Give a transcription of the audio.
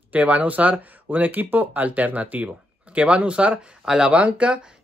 Que van a usar un equipo alternativo, que van a usar a la banca.